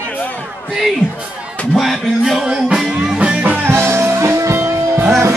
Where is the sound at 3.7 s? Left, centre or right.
Right.